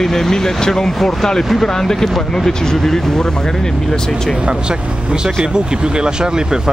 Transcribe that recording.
C'era un portale più grande che poi hanno deciso di ridurre magari nel 1600. Ah, mi sa che i buchi, più che lasciarli per fare